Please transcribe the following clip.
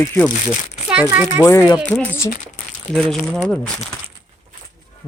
Gerekiyor bize. Hep boya yaptığımız için. Dilara'cığım, bunu alır mısın?